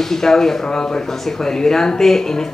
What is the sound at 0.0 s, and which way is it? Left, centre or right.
Speech, centre.